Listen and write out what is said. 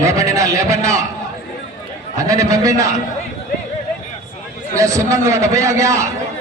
లేపండి లేపన్నా, అందరినీ పంపినా. సున్నంలో డెబ్బై.